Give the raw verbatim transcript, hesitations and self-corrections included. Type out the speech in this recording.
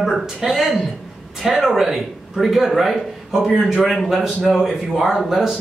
Number ten. ten already. Pretty good, right? Hope you're enjoying. Let us know if you are. Let us